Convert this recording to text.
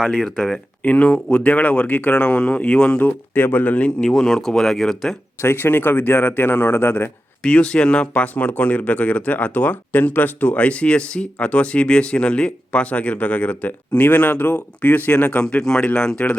ಖಾಲಿ ಇರ್ತವೆ. ಇನ್ನು ಹುದ್ದೆಗಳ ವರ್ಗೀಕರಣವನ್ನು ಈ ಒಂದು ಟೇಬಲ್ನಲ್ಲಿ ನೀವು ನೋಡ್ಕೋಬೋದಾಗಿರುತ್ತೆ. ಶೈಕ್ಷಣಿಕ ವಿದ್ಯಾರ್ಹತೆಯನ್ನು ನೋಡೋದಾದರೆ, ಪಿಯುಸಿಯನ್ನು ಪಾಸ್ ಮಾಡ್ಕೊಂಡಿರ್ಬೇಕಾಗಿರುತ್ತೆ ಅಥವಾ 10+2 ಐಸಿಎಸ್ಸಿ ಅಥವಾ ಸಿಬಿಎಸ್ಸಿನಲ್ಲಿ ಪಾಸ್ ಆಗಿರಬೇಕಾಗಿರುತ್ತೆ. ನೀವೇನಾದರೂ ಪಿಯುಸಿಯನ್ನು ಕಂಪ್ಲೀಟ್ ಮಾಡಿಲ್ಲ ಅಂತ ಹೇಳಿದ್ರೆ.